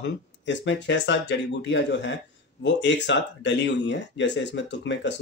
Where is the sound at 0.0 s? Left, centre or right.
Left.